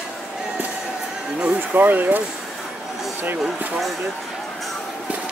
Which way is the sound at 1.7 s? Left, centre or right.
Right.